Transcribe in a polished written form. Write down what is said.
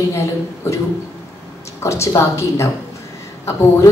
കഴിഞ്ഞാലും ഒരു കുറച്ച് ബാക്കിയുണ്ടാവും. അപ്പോൾ ഓരോ